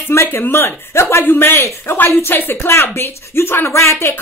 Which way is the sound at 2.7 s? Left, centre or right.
Left.